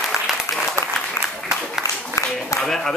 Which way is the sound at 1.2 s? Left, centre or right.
Left.